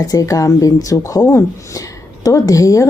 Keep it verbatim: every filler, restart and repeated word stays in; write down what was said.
काम बिनचूक होऊन तो ध्येय.